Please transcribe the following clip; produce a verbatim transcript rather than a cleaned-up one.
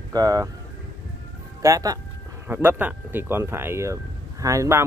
uh, cát á, hoặc đất á, thì còn phải hai đến ba.